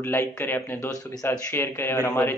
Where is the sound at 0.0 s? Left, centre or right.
Left.